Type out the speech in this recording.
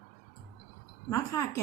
มาค่ะแก